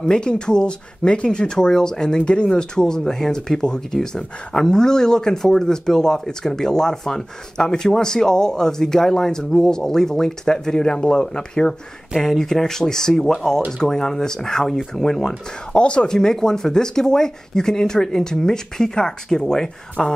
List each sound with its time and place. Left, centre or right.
0.0 s speech: left
15.7 s speech: left
16.1 s speech: centre